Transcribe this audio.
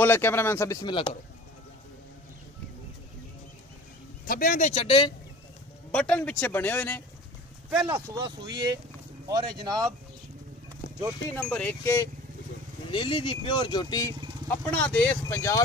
بولے کیمرہ مین صاحب، بسم اللہ کرو۔ تھبیاں دے چڈے، بٹن پچھے بنے ہوئے نیں۔ پہلا سوآ سوئی اے اور ایہہ جناب جھوٹی نمبر 1 اے، نیلی دی پیور جھوٹی، اپنا دیش پنجاب۔